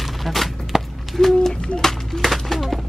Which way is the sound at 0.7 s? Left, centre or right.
Centre.